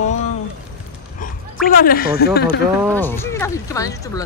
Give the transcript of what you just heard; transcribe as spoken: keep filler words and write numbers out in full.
또 달래. 더 줘, 더 줘. 시식이라서 이렇게 많이 줄 줄 몰랐네.